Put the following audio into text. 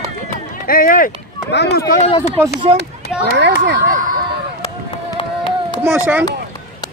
Ey, ey, vamos todos a su posición. Regresen. Come on, son.